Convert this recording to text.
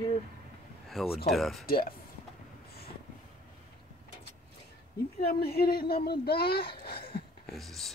Hella deaf. Deaf. You mean I'm gonna hit it and I'm gonna die? This is